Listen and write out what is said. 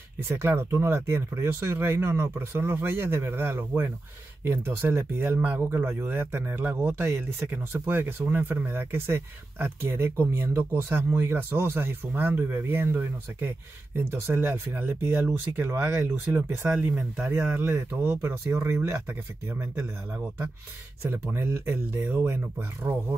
Dice, claro, tú no la tienes, pero yo soy rey. No, no, pero son los reyes de verdad, los buenos. Y entonces le pide al mago que lo ayude a tener la gota y él dice que no se puede, que eso es una enfermedad que se adquiere comiendo cosas muy grasosas y fumando y bebiendo y no sé qué. Entonces al final le pide a Lucy que lo haga y Lucy lo empieza a alimentar y a darle de todo, pero así horrible, hasta que efectivamente le da la gota. Se le pone el dedo, bueno, pues rojo.